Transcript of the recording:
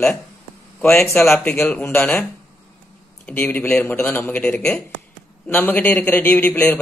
Coaxial optical உண்டான DVD player மட்டும் தான் நம்மக்கிட்ட இருக்குது. நம்மக்கிட்ட இருக்கிற டிவிடி பிளேயர்.